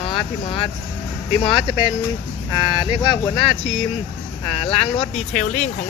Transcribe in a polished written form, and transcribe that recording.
อสพี่มอสพี่มอสจะเป็น เรียกว่าหัวหน้าทีม ล้างรถ detailing ของ